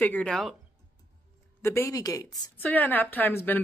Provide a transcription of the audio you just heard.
Figured out the baby gates. So yeah, nap time's been a